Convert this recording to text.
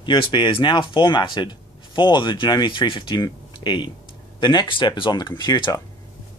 USB is now formatted for the Janome 350E. The next step is on the computer.